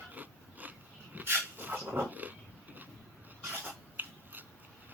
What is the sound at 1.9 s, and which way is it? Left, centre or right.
Cat, right.